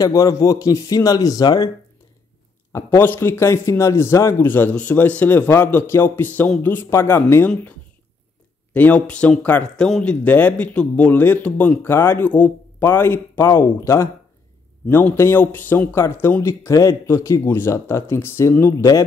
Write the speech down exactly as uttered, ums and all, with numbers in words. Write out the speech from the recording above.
Agora vou aqui em finalizar. Após clicar em finalizar, gurizada, você vai ser levado aqui à opção dos pagamentos. Tem a opção cartão de débito, boleto bancário ou PayPal, tá? Não tem a opção cartão de crédito aqui, gurizada, tá? Tem que ser no débito.